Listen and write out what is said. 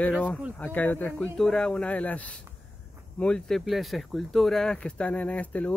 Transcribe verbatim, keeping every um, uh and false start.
Pero acá hay otra escultura, una de las múltiples esculturas que están en este lugar.